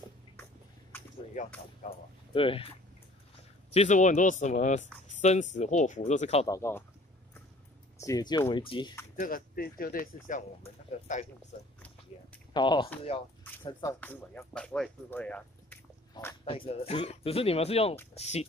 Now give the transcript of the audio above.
所以要祷告啊。对，其实我很多什么生死祸福都是靠祷告解救危机。这个就类似像我们那个带护身符一样，是要身上出门要带，我也是会啊。哦，带个只是你们是用洗。